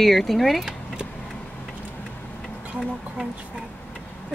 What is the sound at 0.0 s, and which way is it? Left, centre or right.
Speech, centre.